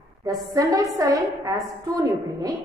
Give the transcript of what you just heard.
The central cell has two nuclei.